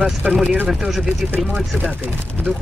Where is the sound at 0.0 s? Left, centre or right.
Right.